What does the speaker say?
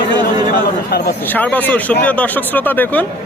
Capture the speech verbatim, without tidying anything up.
ষাঁড় বাছুর। সুপ্রিয় দর্শক শ্রোতা দেখুন।